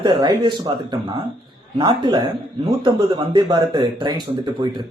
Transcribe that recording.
Railways பார்த்துக்கிட்டோம்னா நாட்டுல 150 Vande Bharat trains வந்துட்டு போயிட்டு இருக்கு.